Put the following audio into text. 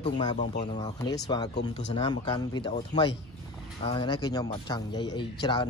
ពុកម៉ែបងប្អូនទាំងអស់គ្នាស្វាគមន៍ទស្សនាមកកាន់វីដេអូថ្មី។ ថ្ងៃនេះគឺខ្ញុំអត់ចង់និយាយអីច្រើន។